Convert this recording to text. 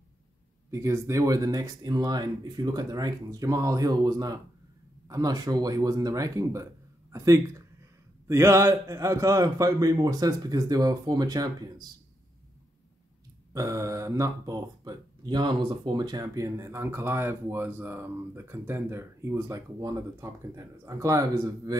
Because they were the next in line. If you look at the rankings, Jamahal Hill was not, I'm not sure what he was in the ranking, but I think the Yan and Ankalaev fight made more sense because they were former champions. Not both, but Yan was a former champion and Ankalaev was the contender. He was like one of the top contenders. Ankalaev is a